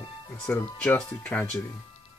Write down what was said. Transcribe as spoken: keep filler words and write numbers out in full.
instead of just a tragedy.